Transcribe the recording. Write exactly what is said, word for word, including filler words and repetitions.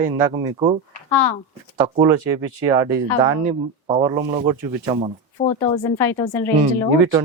ఇందాక మీకు తక్కువలో చేపించి ఆ డిజైన్ దాన్ని పవర్ లూమ్ లో కూడా చూపించాం మనం. Four thousand, five thousand range లో. ఇవి.